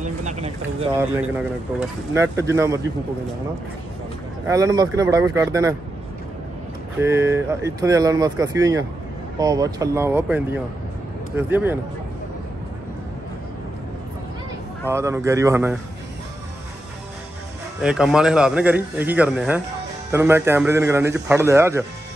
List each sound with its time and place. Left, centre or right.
0.2 s a sound: right
1.8 s speech: centre
4.5 s speech: centre
7.0 s speech: centre
14.9 s speech: centre
17.8 s speech: centre